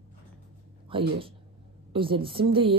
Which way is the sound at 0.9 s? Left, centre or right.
Centre.